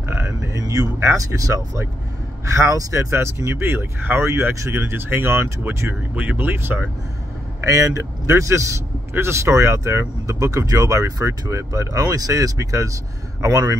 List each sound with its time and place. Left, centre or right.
0.1 s a sound: right
0.9 s speech: right
7.6 s speech: right